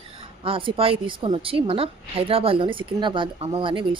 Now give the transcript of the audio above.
ఆ సిపాయి తీసుకొని వచ్చి మన హైదరాబాద్లోని సికింద్రాబాద్ అమ్మవారిని.